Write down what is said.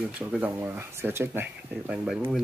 Riêng cho cái dòng xe check này, bánh bánh nguyên.